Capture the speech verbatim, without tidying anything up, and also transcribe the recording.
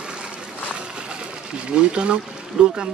មួយទៅនោះដួលកម្ម។